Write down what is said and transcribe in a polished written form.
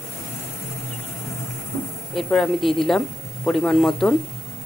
এরপর আমি দিয়ে দিলাম পরিমাণ মতন।